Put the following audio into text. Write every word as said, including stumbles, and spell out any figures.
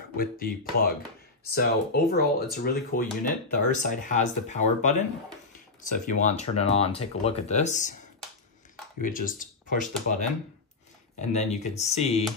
With the plug. So overall, it's a really cool unit. The other side has the power button. So if you want to turn it on, take a look at this. You would just push the button and then you can see